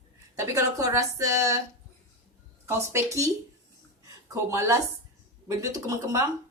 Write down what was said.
Tapi kalau kau rasa kau specky, kau malas benda tu kembang-kembang,